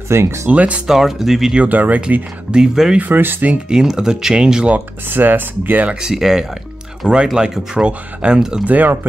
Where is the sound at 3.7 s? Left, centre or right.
Centre.